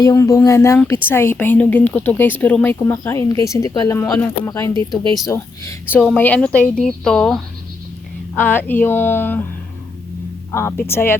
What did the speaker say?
Yung bunga ng pitsay, pahinugin ko to guys, pero may kumakain guys, hindi ko alam kung anong kumakain dito guys. Oh. So may ano tayo dito, yung pitsay.